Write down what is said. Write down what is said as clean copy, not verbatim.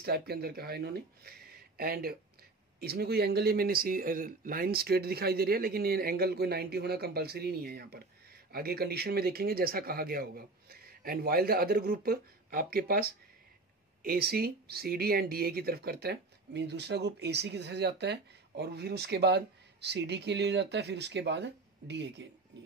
Type के अंदर कहा इन्होंने। एंड इसमें कोई एंगल, ये मैंने लाइन स्ट्रेट दिखाई दे रही है, लेकिन ये एंगल कोई 90 होना कंपलसरी नहीं है। यहाँ पर आगे कंडीशन में देखेंगे जैसा कहा गया होगा। And while the other group आपके पास AC, CD and DA की तरफ करता है, मीन दूसरा ग्रुप AC की तरफ जाता है और फिर उसके बाद CD के लिए जाता है, फिर उसके बाद DA के लिए।